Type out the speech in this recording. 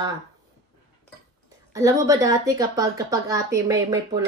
Alam mo ba dati kapag ate may pula